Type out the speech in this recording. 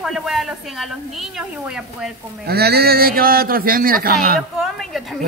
Le voy a dar los 100 a los niños y voy a poder comer. A Nelly le dije que va a dar otros 100, mira, cama. Ellos comen, yo también.